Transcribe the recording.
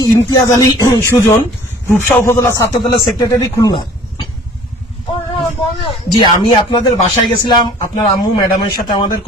ইমতিয়াজ আলী সুজন, রূপসা উপজেলা ছাত্রদলের সেক্রেটারি, খুলনা। জি, আমি আপনাদের বাসায় গেছিলাম, আপনার আম্মু ম্যাডামের সাথে আমাদের।